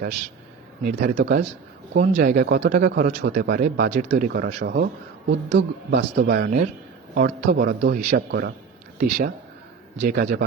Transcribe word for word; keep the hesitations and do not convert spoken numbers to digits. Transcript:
নির্ধারিত কাজ, কোন জায়গায় কত টাকা খরচ হতে পারে বাজেট তৈরি করা সহ উদ্যোগ বাস্তবায়নের অর্থ বরাদ্দ হিসাব করা। তিসা, যে কাজে।